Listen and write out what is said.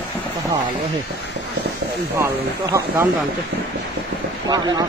Ka hal ahi. Hal ka hah dan dan te. Na